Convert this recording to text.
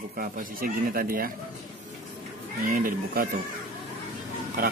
Buka posisi gini tadi ya. Ini udah dibuka tuh.